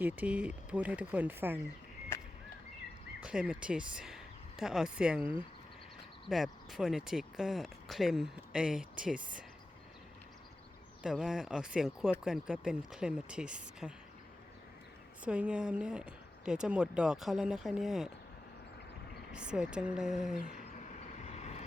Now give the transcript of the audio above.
ที่พูดให้ทุกคนฟัง Clematis ถ้าออกเสียงแบบ phonetic ก็ Clematis แต่ว่าออกเสียงควบกันก็เป็น Clematis ค่ะ สวยงามเนี่ย เดี๋ยวจะหมดดอกเขาแล้วนะคะเนี่ย สวยจังเลย